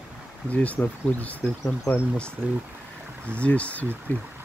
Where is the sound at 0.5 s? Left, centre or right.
Left.